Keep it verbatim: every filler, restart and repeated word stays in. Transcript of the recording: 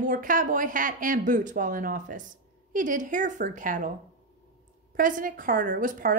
Wore cowboy hat and boots while in office. He did Hereford cattle. President Carter was part